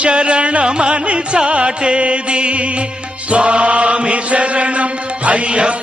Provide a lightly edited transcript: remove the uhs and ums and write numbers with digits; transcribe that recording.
శరణమని చాటేది. స్వామి శరణం అయ్యప్ప.